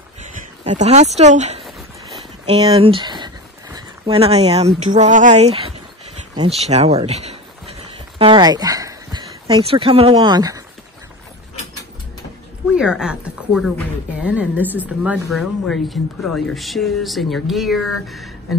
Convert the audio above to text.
At the hostel and when I am dry and showered. All right, thanks for coming along. We are at the Quarterway Inn, and this is the mud room where you can put all your shoes and your gear and